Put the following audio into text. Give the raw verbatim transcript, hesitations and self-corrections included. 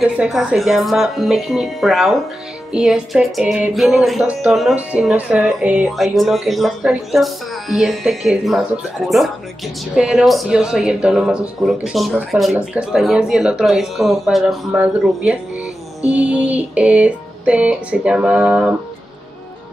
De ceja se llama Make Me Brow y este eh, vienen en dos tonos, si no sé, eh, hay uno que es más clarito y este que es más oscuro, pero yo soy el tono más oscuro, que son más para las castañas, y el otro es como para más rubias. Y este se llama